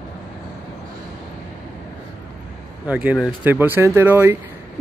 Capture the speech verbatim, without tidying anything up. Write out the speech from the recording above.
Aquí en el Staples Center hoy.